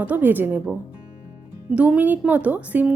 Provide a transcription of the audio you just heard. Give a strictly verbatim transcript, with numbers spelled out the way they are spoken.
মতো ভেজে নেব। দু মিনিট মতো সিম।